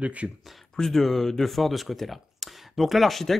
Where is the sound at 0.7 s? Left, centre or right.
Centre.